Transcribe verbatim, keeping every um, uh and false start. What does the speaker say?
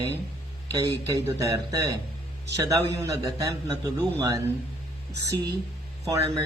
Kay, kay Duterte. Siya daw yung nag-attempt na tulungan si former.